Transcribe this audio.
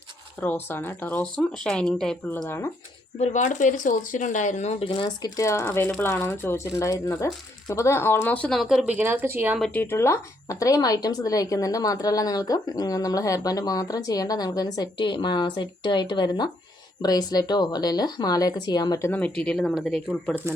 റോസാണ് കേട്ടോ. റോസും ഷൈനിങ് ടൈപ്പുള്ളതാണ്. അപ്പോൾ ഒരുപാട് പേര് ചോദിച്ചിട്ടുണ്ടായിരുന്നു, beginners kit available ആണോ എന്ന് ചോദിച്ചിട്ടുണ്ടായിരുന്നത്. അപ്പോൾ അത് ഓൾമോസ്റ്റ് നമുക്കൊരു ബിഗിനർക്ക് ചെയ്യാൻ പറ്റിയിട്ടുള്ള അത്രയും ഐറ്റംസ് ഇതിൽ അയക്കുന്നുണ്ട്. മാത്രമല്ല, നിങ്ങൾക്ക് നമ്മൾ ഹെയർ ബാൻഡ് മാത്രം ചെയ്യേണ്ട, നിങ്ങൾക്ക് തന്നെ സെറ്റായിട്ട് വരുന്ന ബ്രേസ്ലെറ്റോ അല്ലെങ്കിൽ മാലയൊക്കെ ചെയ്യാൻ പറ്റുന്ന മെറ്റീരിയൽ നമ്മളിതിലേക്ക് ഉൾപ്പെടുത്തുന്നുണ്ട്.